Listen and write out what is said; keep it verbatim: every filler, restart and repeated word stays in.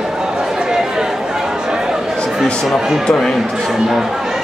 Si fissa un appuntamento, insomma.